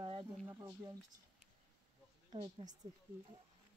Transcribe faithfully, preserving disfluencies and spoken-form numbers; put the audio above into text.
من رو بیان. طيب.